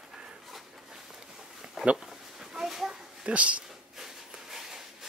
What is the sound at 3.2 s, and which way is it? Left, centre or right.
Speech, right.